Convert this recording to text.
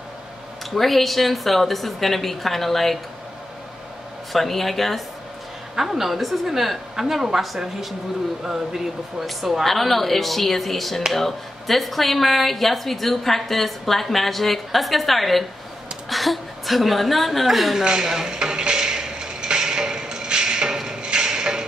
We're Haitian, so this is gonna be kind of like funny, I guess. I don't know. This is gonna, I've never watched a Haitian voodoo video before, so I don't know if she is Haitian though. Disclaimer, yes, we do practice black magic. Let's get started. Talking about no, no, no, no, no.